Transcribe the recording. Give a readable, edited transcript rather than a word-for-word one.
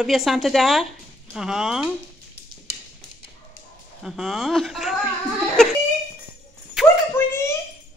بیا سمت در. آها آها. پونی پونی.